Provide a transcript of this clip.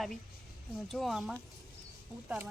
આવી. તમે જો આમાં ઉતારવા.